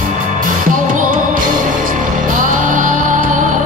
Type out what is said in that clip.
I won't.